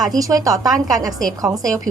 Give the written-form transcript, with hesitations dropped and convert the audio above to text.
ที่ช่วยต่อต้านการอักเสบของเซลล์ผิว